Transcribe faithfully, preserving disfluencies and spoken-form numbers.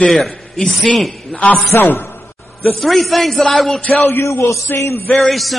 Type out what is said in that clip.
E sim ação. The three things that I will tell you will seem very simple.